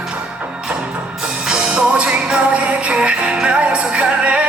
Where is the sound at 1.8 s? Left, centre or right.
Right.